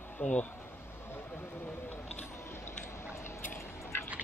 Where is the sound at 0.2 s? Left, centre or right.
Left.